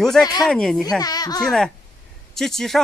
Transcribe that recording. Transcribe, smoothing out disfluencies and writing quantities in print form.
牛在看你，你看，你进来，去骑上。